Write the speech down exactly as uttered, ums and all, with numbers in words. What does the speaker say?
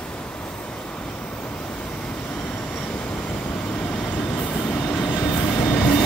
(no speech)